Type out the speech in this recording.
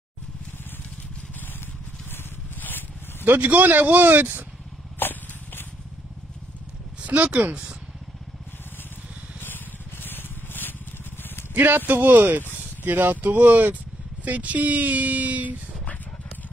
Don't you go in that woods. Snookums. Get out the woods. Get out the woods. Say cheese.